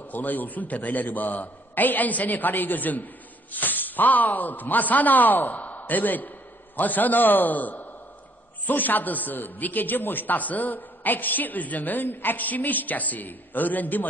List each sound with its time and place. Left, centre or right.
0.1 s a man's voice: left